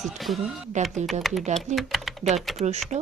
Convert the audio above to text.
Visit করুন www.proshno।